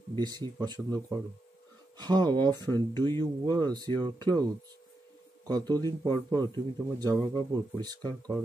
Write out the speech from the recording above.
বেশি পছন্দ করো? How often do you wash your clothes? কতদিন পর পর তুমি তোমার জামা কাপড় পরিষ্কার করো?